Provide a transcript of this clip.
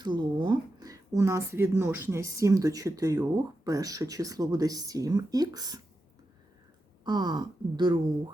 Число у нас відношення 7 до 4, перше число буде 7х, а друге.